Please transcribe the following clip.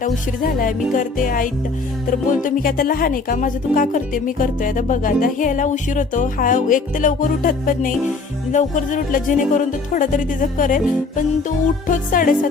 उशीर झालाय, मी करते आई. तर बोलतो, मी काय आता लहान आहे का माझं, तू का करते, मी करतोय. आता बघा, आता ह्याला उशीर होतो. हा एक तर लवकर उठत पण नाही. लवकर जर उठला जेणेकरून तो थोडा तरी त्याचं करेल, पण तो उठतोच 7:30.